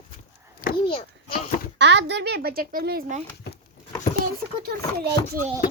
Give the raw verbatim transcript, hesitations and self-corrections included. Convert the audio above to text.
Bilmiyorum. Aa dur bir bacaklarımı ezme. Ben skuter süreceğim.